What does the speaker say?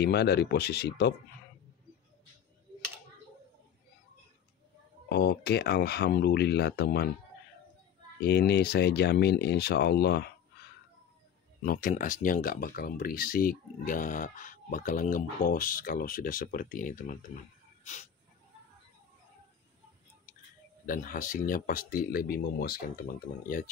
5 dari posisi top. Oke, alhamdulillah teman. Ini saya jamin insya Allah noken asnya nggak bakalan berisik, nggak bakalan ngempos kalau sudah seperti ini teman-teman. Dan hasilnya pasti lebih memuaskan teman-teman ya.